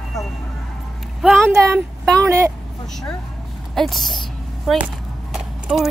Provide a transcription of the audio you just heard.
Found them. Found it. For sure? It's right over.